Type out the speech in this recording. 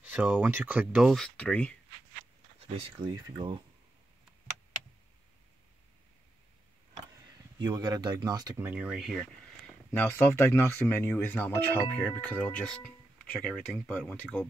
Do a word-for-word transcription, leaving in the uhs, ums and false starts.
So once you click those three, so basically if you go, you will get a diagnostic menu right here. Now self-diagnostic menu is not much help here because it'll just check everything, but once you go